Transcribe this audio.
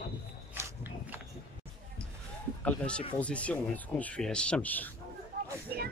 قلبها شي position ما تكونش فيها الشمس.